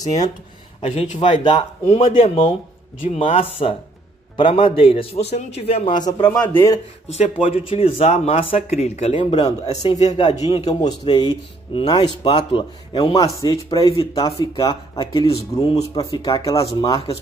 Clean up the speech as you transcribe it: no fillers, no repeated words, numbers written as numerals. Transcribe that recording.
A gente vai dar uma demão de massa para madeira. Se você não tiver massa para madeira, você pode utilizar a massa acrílica. Lembrando, essa envergadinha que eu mostrei aí na espátula é um macete para evitar ficar aqueles grumos, para ficar aquelas marcas.